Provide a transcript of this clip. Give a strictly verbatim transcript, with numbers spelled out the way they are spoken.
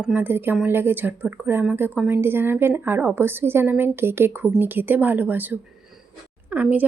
আপনাদের কেমন লাগে ঝটপট করে আমাকে কমেন্টে জানাবেন, আর অবশ্যই জানাবেন কে কে ঘুগনি খেতে ভালোবাসো। আমি।